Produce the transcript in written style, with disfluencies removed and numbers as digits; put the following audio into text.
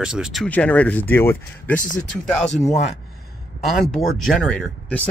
So there's two generators to deal with. This is a 2,000 watt onboard generator. This